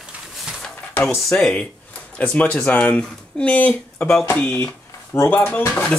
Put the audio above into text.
I will say, as much as I'm meh about the robot mode, this